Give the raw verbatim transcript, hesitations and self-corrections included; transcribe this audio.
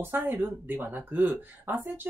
抑えるんではなく、アセチ